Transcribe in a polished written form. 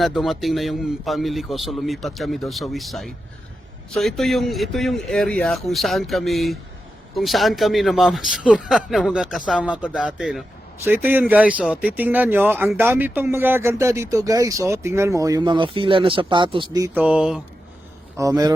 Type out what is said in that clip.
Dumating na yung family ko, so lumipat kami doon sa west side. So ito yung area kung saan kami namamasura ng mga kasama ko dati, no. So ito yun, guys, oh, titingnan nyo, ang dami pang magaganda dito, guys, oh, tingnan mo yung mga fila na sapatos dito. Oh, meron.